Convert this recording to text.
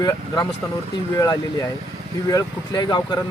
ग्रामस्थांवरती वेळ आलेली आहे. ही वेळ कुठल्याही गावकऱ्यांना.